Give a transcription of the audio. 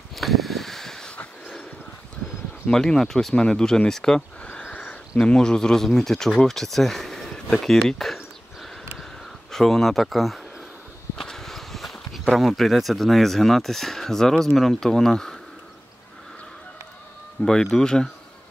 Маліна чогось в мене дуже низька. Не можу зрозуміти чого, чи це такий рік, що вона така. Прямо прийдеться до неї згинатись. За розміром то вона байдуже.